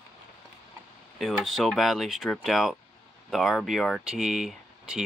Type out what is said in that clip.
It was so badly stripped out, the RBRT T.